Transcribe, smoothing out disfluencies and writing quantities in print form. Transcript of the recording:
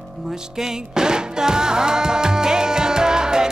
Mas quem cantava, quem cantava.